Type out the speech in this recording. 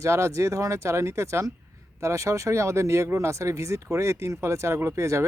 যারা যে ধরনের চারা নিতে চান তারা সরাসরি আমাদের নিয়েগ্রো নার্সারি ভিজিট করে এই তিন ফলের চারাগুলো পেয়ে যাবে।